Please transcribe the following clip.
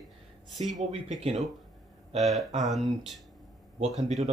See what we're picking up and what can be done.